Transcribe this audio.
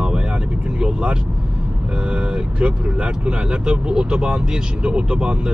Yani bütün yollar, köprüler, tüneller. Tabii bu otoban değil şimdi. Otobanları.